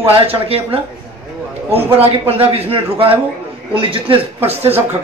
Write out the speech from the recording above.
वो आया चढ़ के अपना और ऊपर आके 15-20 मिनट रुका है वो, उन्हें जितने पर्स थे सब।